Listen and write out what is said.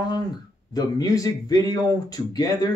The music video together.